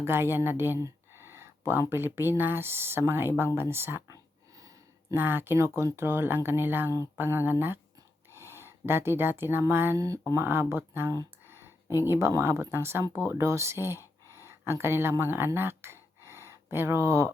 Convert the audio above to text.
Gaya na din po ang Pilipinas sa mga ibang bansa na kinokontrol ang kanilang panganganak. Dati-dati naman umaabot ng, yung iba umaabot ng 10, 12 ang kanilang mga anak. Pero